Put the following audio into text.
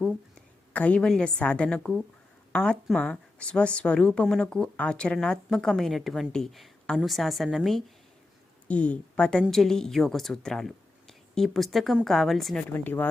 కైవల్య సాధనకు, ఆత్మ స్వస్వరూపమునకు ఆచరణాత్మకమైనటువంటి అనుశాసనమే ఈ పతంజలి యోగ సూత్రాలు. ఈ పుస్తకం కావలసినటువంటి వారు.